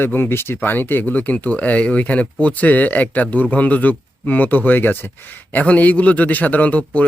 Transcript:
এবং বৃষ্টির পানিতে এগুলো কিন্তু ওইখানে পচে একটা দুর্গন্ধযুক্ত মতো হয়ে গেছে। এখন এইগুলো যদি সাধারণত